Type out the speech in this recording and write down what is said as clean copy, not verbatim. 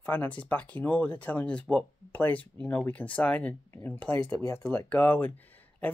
Finances back in order, telling us what players, you know, we can sign and players that we have to let go, and